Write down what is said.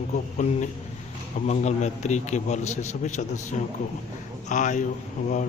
को पुण्य और मंगल मैत्री के बल से सभी सदस्यों को आयु, वर्ण।